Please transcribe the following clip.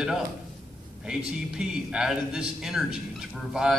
It up. ATP added this energy to provide.